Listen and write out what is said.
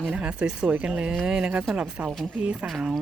นี่นะคะ สวยๆกันเลยนะคะสำหรับเสาของพี่สาว